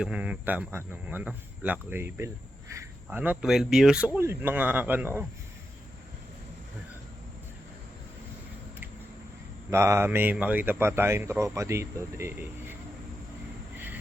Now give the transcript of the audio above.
Yung tama nung ano, Black Label. Ano, 12 years old mga kano. Baka may makita pa tayong tropa dito, di.